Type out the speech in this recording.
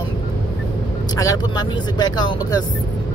I gotta put my music back on because